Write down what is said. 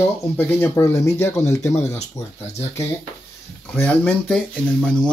Un pequeño problemilla con el tema de las puertas, ya que realmente en el manual